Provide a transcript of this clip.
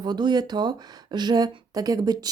Powoduje to, że tak jakby